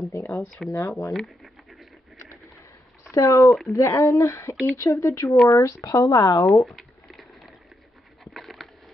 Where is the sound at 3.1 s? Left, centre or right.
Left.